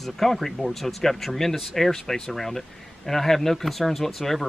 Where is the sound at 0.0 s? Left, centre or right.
Centre.